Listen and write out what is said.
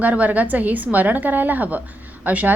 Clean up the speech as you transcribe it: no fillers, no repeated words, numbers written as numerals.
वर्गाचंही स्मरण करायला हवं. अशा.